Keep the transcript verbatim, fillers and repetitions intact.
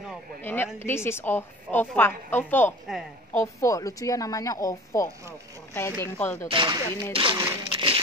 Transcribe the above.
Ini this is Ova, Ovo. Ovo, lucu ya namanya Ovo. Kayak jengkol tuh, kayak begini tuh.